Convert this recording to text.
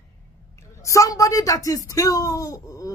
Somebody that is still.